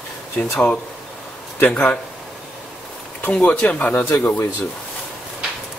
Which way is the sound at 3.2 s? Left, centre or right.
Left.